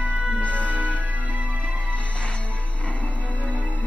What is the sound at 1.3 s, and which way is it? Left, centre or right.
Music, right.